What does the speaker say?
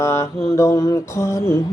งดงควัน